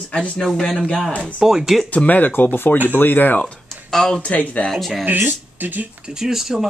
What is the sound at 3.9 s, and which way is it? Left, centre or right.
Speech, centre.